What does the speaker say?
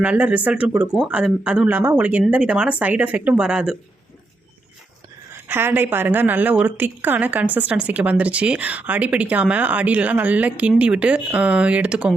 நல்ல ரிசல்ட்டும் கொடுக்கும். அதுவும் இல்லாமல் உங்களுக்கு எந்த விதமான சைடு எஃபெக்ட்டும் வராது. ஹேர் டை பாருங்கள், நல்ல ஒரு திக்கான கன்சிஸ்டன்சிக்கு வந்துருச்சு. அடி பிடிக்காமல் அடியிலலாம் நல்லா கிண்டி விட்டு எடுத்துக்கோங்க.